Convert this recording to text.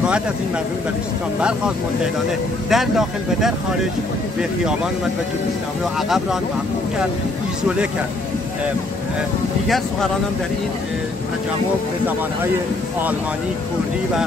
حمایت از این مردم بلوچستان برخاست، متحدانه در داخل و در خارج به خیابان اومد و جمهوری اسلامی رو عقب راند، محکوم کرد، ایزوله کرد. دیگر سخنرانان در این تجمع به زبان‌های آلمانی، کردی و.